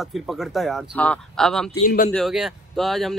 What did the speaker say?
फिर पकड़ता है यार। हाँ अब हम 3 बंदे हो गए हैं। तो आज हमने।